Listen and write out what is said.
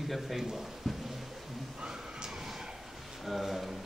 Get paid well.